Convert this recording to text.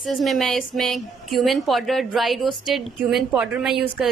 में मैं इसमें cumin powder, dry roasted cumin powder मैं यूज़ कर।